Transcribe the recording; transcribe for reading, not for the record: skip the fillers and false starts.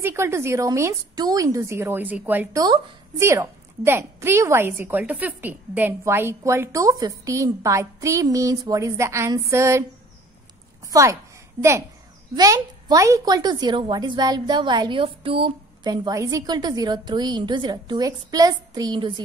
Equal to 0 means 2 into 0 is equal to 0. Then 3y is equal to 15. Then y equal to 15 by 3 means what is the answer? 5. Then when y equal to 0, what is the value of 2? When y is equal to 0, 3 into 0, 2x plus 3 into 0.